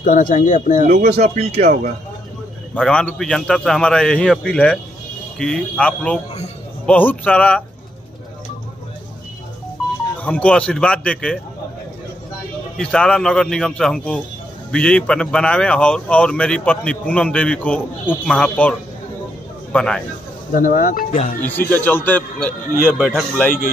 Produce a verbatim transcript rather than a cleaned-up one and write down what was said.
कहना चाहेंगे अपने लोगों से अपील क्या होगा? भगवान रूपी जनता से हमारा यही अपील है कि आप लोग बहुत सारा हमको आशीर्वाद देके इस सारा नगर निगम से हमको विजयी बनावे और, और मेरी पत्नी पूनम देवी को उप महापौर बनाए। धन्यवाद। इसी के चलते ये बैठक बुलाई गई।